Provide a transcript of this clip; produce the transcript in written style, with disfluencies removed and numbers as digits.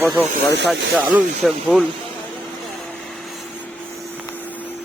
છો, વરસાદ ચાલુ જ છે ફૂલ.